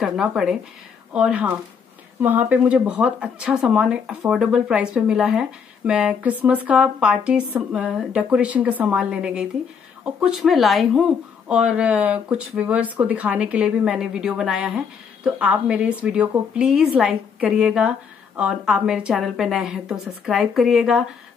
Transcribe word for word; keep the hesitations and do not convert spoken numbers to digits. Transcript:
करना पड़े। और हाँ, वहाँ पे मुझे बहुत अच्छा सामान अफोर्डेबल प्राइस पे मिला है। मैं क्रिसमस का पार्टी डेकोरेशन का सामान लेने गई थी और कुछ मैं लाई हूँ और कुछ व्यूअर्स को दिखाने के लिए भी मैंने वीडियो बनाया है। तो आप मेरे इस वीडियो को प्लीज़ लाइक करिएगा और आप मेरे चैनल पे नए हैं तो सब्सक्राइब करिएगा।